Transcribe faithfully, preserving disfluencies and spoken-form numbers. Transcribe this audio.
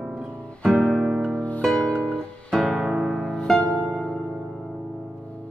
(no speech)